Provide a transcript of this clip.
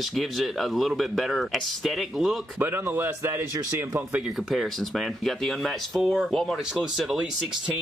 Gives it a little bit better aesthetic look. But nonetheless, that is your CM Punk figure comparisons, man. You got the Unmatched 4, Walmart exclusive Elite 16.